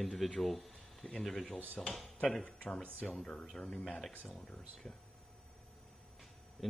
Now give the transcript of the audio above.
Individual. To individual technical term is cylinders or pneumatic cylinders. Okay.